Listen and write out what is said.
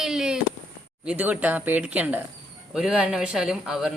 വിധുകുട്ട, പേടിക്കണ്ട. ഒരു കാരണവശാലും അവർ